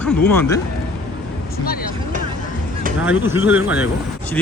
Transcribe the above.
사람 너무 많은데? 야, 이거 또 줄 서야 되는 거 아니야 이거?